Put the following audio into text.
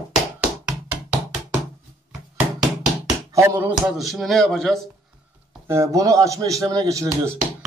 Hamurumuz hazır. Şimdi ne yapacağız? Bunu açma işlemine geçireceğiz.